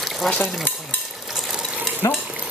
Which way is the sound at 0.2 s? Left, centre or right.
Centre.